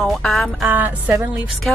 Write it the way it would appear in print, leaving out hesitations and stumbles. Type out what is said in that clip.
I'm at Seven Leaves